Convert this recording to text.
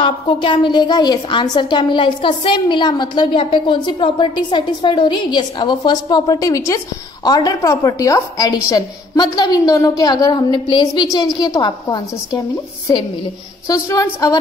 आपको क्या मिलेगा? यस, आंसर क्या मिला इसका? सेम मिला। मतलब यहाँ पे कौन सी प्रॉपर्टी सेटिस्फाइड हो रही है? Yes, our first property which is order property of addition. मतलब इन दोनों के अगर हमने प्लेस भी चेंज किए तो आपको आंसर्स क्या मिले? सेम मिले। So students, our